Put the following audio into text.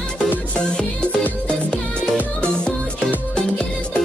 Put your hands in the sky. Come on, boy, come and get in the